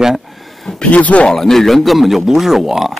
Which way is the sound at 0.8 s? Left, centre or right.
Left.